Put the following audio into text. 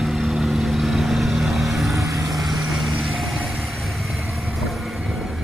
(no speech)